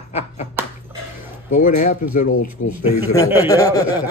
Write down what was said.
But what happens at old school stays at old school.